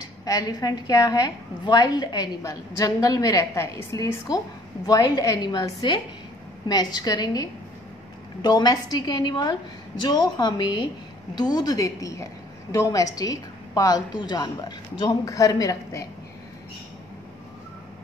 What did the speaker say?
Elephant क्या है? Wild animal, जंगल में रहता है, इसलिए इसको वाइल्ड एनिमल से मैच करेंगे। डोमेस्टिक एनिमल जो हमें दूध देती है, डोमेस्टिक पालतू जानवर जो हम घर में रखते हैं।